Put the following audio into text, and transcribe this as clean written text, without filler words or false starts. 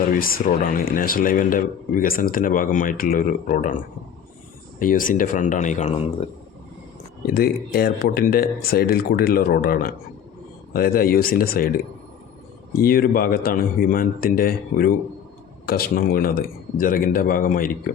Service റോഡാണ്. National ഹൈവേന്റെ വികസനത്തിന്റെ ഭാഗമായിട്ടുള്ളൊരു റോഡാണ്. IOCന്റെ ഫ്രണ്ടാണ് ഈ കാണുന്നത്. ഇത് എയർപോർട്ടിന്റെ സൈഡിൽ കൂടിയുള്ള റോഡാണ്, അതായത് IOCന്റെ സൈഡ്. ഈ ഒരു ഭാഗത്താണ് വിമാനത്തിന്റെ ഒരു കഷ്ണം വീണത്. ചിറകിന്റെ ഭാഗമായിരിക്കും.